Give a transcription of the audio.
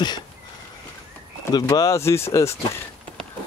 De basis is er.